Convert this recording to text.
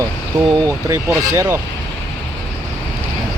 2340.